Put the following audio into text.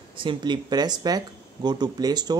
Simply press back, go to Play Store.